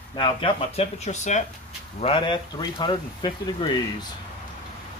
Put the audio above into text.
Now I've got my temperature set right at 350 degrees.